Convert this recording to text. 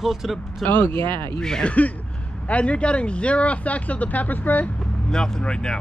Close to the Oh yeah, you're right. And you're getting zero effects of the pepper spray? Nothing right now.